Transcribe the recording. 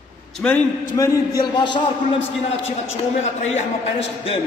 80 ديال البشر كلها مسكينه غتمشي غتشرومي غتريح، ما بقيناش خدامين.